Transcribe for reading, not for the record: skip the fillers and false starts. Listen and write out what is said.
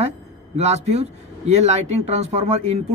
है glass fuse. ये lighting transformer input.